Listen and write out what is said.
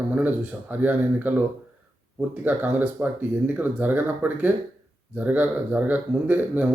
మొన్ననే చూసాం, హర్యానా ఎన్నికల్లో పూర్తిగా కాంగ్రెస్ పార్టీ ఎన్నికలు జరగనప్పటికే జరగక ముందే మేము.